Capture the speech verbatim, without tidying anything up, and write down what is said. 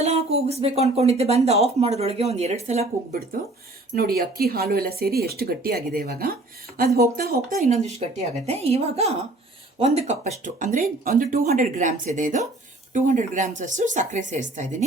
ಸಲ ಕೂಗಿಸ್ಬೇಕು ಅಂದ್ಕೊಂಡಿದ್ದೆ, ಬಂದು ಆಫ್ ಮಾಡೋದ್ರೊಳಗೆ ಒಂದು ಎರಡು ಸಲ ಕೂಗ್ಬಿಡ್ತು. ನೋಡಿ, ಅಕ್ಕಿ ಹಾಲು ಎಲ್ಲ ಸೇರಿ ಎಷ್ಟು ಗಟ್ಟಿಯಾಗಿದೆ ಇವಾಗ. ಅದು ಹೋಗ್ತಾ ಹೋಗ್ತಾ ಇನ್ನೊಂದಿಷ್ಟು ಗಟ್ಟಿ ಆಗುತ್ತೆ. ಇವಾಗ ಒಂದು ಕಪ್ಪಷ್ಟು, ಅಂದರೆ ಒಂದು two hundred grams ಇದೆ ಇದು, two hundred grams ಅಷ್ಟು ಸಕ್ಕರೆ ಸೇರಿಸ್ತಾ ಇದ್ದೀನಿ.